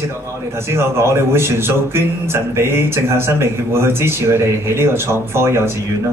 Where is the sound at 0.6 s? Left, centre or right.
Right.